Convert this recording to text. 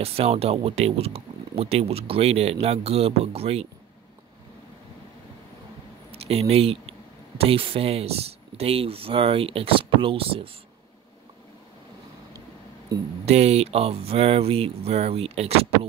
Found out what they was great at, not good but great. And they fast. They very explosive. They are very, very explosive.